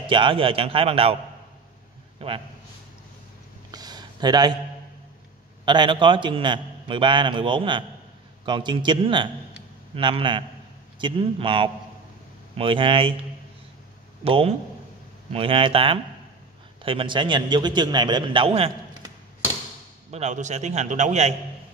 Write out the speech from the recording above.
Trở về trạng thái ban đầu các bạn. Thì đây, ở đây nó có chân nè, 13 nè, 14 nè, còn chân 9 nè, 5 nè, 9, 1, 12, 4, 12, 8. Thì mình sẽ nhìn vô cái chân này để mình đấu ha. Bắt đầu tôi sẽ tiến hành tôi đấu dây.